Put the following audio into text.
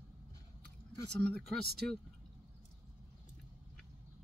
I got some of the crust too.